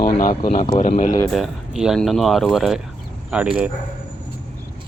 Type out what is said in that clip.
4, 4.5 ಮೇಲೆ ಇದೆ. ಈ ಹಣ್ಣನ್ನು 6.5 ಆಡಿದೆ.